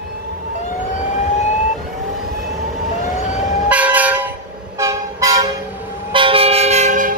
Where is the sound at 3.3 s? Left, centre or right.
Centre.